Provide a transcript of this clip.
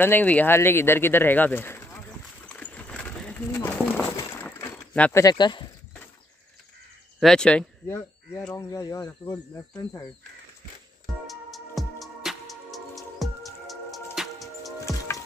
नहीं, विहार लेक इधर किधर रहेगा फिर। मैप पे चेक कर। Where showing? Yeah, wrong. Yeah, you have to go left hand side.